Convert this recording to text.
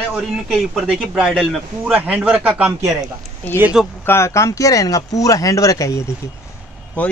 और इनके ऊपर देखिए ब्राइडल में पूरा हैंडवर्क का काम किया रहेगा। ये जो काम किया रहेगा पूरा हैंडवर्क है ये देखिए। और।